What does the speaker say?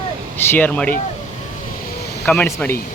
Share ಮಾಡಿ, comments ಮಾಡಿ.